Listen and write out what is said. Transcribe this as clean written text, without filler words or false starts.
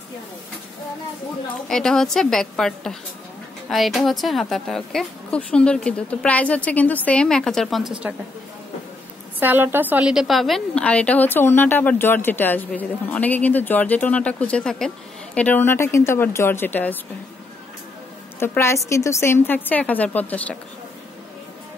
এটা হচ্ছে ব্যাক পার্টটা আর এটা হচ্ছে হাতাটা। ওকে, খুব সুন্দর কিন্তু। তো প্রাইস হচ্ছে কিন্তু সেম 1050 টাকা। স্যালোয়ারটা সলিডে পাবেন। আর এটা হচ্ছে ওড়নাটা আবার জর্জেটে আসবে। যে দেখুন, অনেকে কিন্তু জর্জেট ওড়নাটা খুঁজে থাকেন, এটার ওড়নাটা কিন্তু আবার জর্জেটে আসবে। তো প্রাইস কিন্তু সেম থাকছে 1050 টাকা।